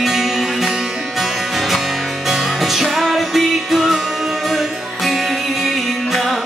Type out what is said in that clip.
I try to be good enough.